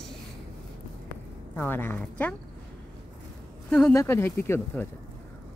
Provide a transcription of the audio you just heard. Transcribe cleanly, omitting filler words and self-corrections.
トラちゃん。中に入ってきようの、トラちゃん。